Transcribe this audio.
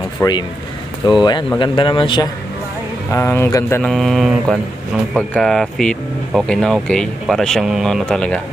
Frame. So ayan, maganda naman siya. Ang ganda ng pagka-fit, okay na okay, para siyang ano talaga.